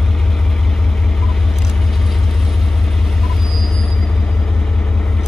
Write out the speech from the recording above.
(no speech)